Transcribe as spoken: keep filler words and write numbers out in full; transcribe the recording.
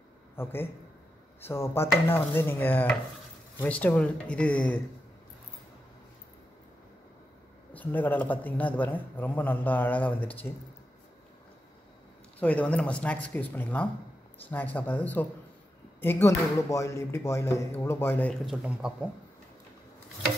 Okay, so பார்த்தீங்கன்னா வந்து நீங்கள் வெஜிடபிள் இது சுண்டக்கடலை பார்த்தீங்கன்னா இது பாருங்கள், ரொம்ப நல்லா அழகாக வந்துடுச்சு. ஸோ இதை வந்து நம்ம ஸ்நாக்ஸ்க்கு யூஸ் பண்ணிக்கலாம், ஸ்நாக்ஸ் சாப்பிட்றது. ஸோ எக் வந்து எவ்வளோ பாயில், எப்படி பாயில், எவ்வளோ பாயில் ஆயிருக்குன்னு சொல்லிட்டு நம்ம பார்ப்போம்.